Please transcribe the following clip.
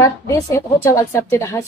But this hotel accepted us.